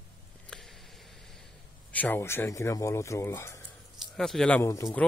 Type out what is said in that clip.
Sehol senki nem hallott róla. Hát ugye lemondtunk róla.